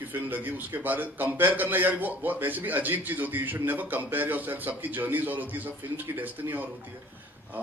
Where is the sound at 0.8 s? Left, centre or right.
Right.